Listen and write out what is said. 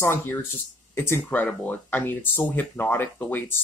Song here is just, it's incredible. I mean, it's so hypnotic the way it